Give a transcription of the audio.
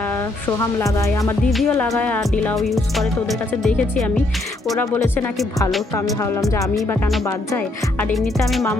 সোহাম লাগায়, আমার দিদিও লাগায় আর ডিলাও ইউজ করে। তো ওদের কাছে দেখেছি আমি, ওরা বলেছে নাকি ভালো। তো আমি ভাবলাম যে আমি বা কেন বাদ যাই। আর এমনিতে আমি মামা।